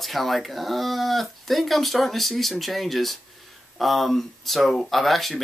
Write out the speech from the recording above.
It's kind of like, I think I'm starting to see some changes. So I've actually